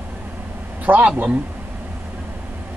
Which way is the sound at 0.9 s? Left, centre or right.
Right.